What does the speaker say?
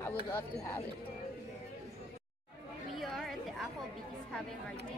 I would love to have it. We are at the Applebee's having our dinner.